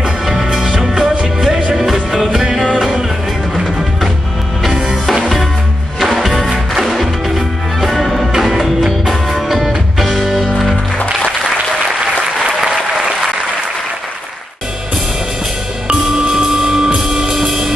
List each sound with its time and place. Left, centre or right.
0.6 s music: centre
2.6 s music: centre
6.0 s music: centre
8.3 s music: centre
16.1 s music: right